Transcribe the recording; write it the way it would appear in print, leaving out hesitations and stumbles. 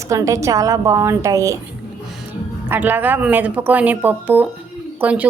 చేసుకుంటే చాలా బాగుంటాయి. అట్లాగా మెదుపుకొని పప్పు కొంచెం.